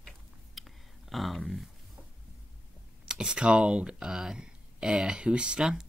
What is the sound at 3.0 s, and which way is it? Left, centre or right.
Speech, centre.